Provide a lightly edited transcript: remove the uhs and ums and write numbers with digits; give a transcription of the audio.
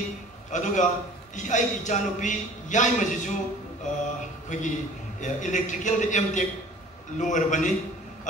ꯑꯗꯨꯒ ꯑꯩꯒꯤ ꯏꯆꯥꯅꯨꯄꯤ ꯌꯥꯏꯃꯁꯤꯁꯨ ꯑꯩꯈꯣꯏꯒꯤ ꯏꯂꯦꯛꯇ꯭ꯔꯤꯀꯦꯜꯗ M.Tech ꯂꯣꯏꯔꯕꯅꯤ।